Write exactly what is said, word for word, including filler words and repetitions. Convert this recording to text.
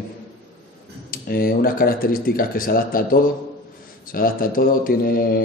eh, unas características que se adapta a todo, se adapta a todo, tiene.